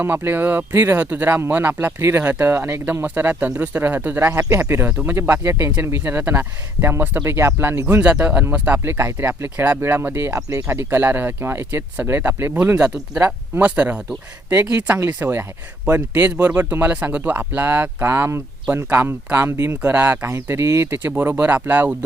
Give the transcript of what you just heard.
आपले फ्री राहतो, जरा मन आपला फ्री राहतं आणि एकदम मस्त जरा तंदुरुस्त राहतो, जरा हॅपी हॅपी राहतो. म्हणजे बाकीच्या टेन्शन बिन्शन राहतं ना, त्या मस्तपैकी आपला निघून जातं आणि मस्त आपले काहीतरी आपले खेळाबिळामध्ये आपले एखादी कला रह किंवा याच्यात सगळेत आपले भुलून जातो, जरा मस्त राहतो. ते एक ही चांगली सवय आहे. पण तेच बरोबर तुम्हाला सांगतो, आपला काम पण काम काम बीम करा काहीतरी, त्याच्याबरोबर आपला उद्योग.